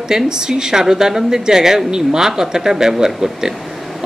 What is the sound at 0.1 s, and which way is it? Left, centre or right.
Speech, centre.